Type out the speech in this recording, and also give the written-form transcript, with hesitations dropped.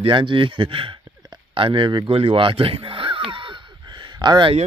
D'Angie and every gully water. All right, you.